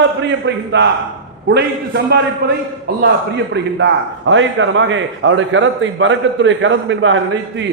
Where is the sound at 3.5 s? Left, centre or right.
Right.